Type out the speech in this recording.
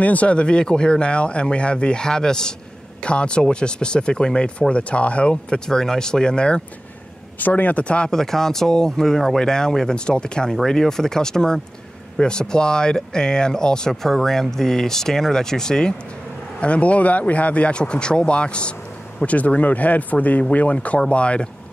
The inside of the vehicle here now, and we have the Havis console, which is specifically made for the Tahoe. Fits very nicely in there. Starting at the top of the console, moving our way down, we have installed the county radio for the customer. We have supplied and also programmed the scanner that you see. And then below that, we have the actual control box, which is the remote head for the Whelen Carbide.